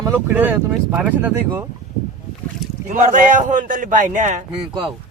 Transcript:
আমার লক্ষ্মী রে, তুমি ভাবে চিন্তা দেখো। তোমার তো এখন তাহলে ভাই না। হুম, কও।